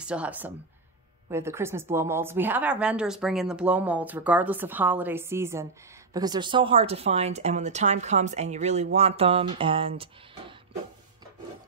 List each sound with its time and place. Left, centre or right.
0.0 s a woman's voice: centre